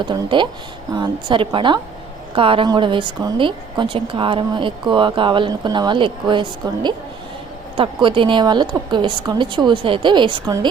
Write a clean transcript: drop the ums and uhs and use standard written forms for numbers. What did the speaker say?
ఉంటే సరిపడా కారం కూడా వేసుకోండి. కొంచెం కారం ఎక్కువ కావాలనుకున్న వాళ్ళు ఎక్కువ వేసుకోండి, తక్కువ తినే వాళ్ళు తక్కువ వేసుకోండి, చూసి అయితే వేసుకోండి.